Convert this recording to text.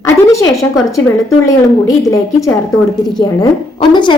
അതിനുശേഷം കുറച്ച് വെളുത്തുള്ളികളും കൂടി ഇതിലേക്ക് ചേർത്ത് കൊടുത്തിരിക്കുകയാണ്. ഒന്ന്.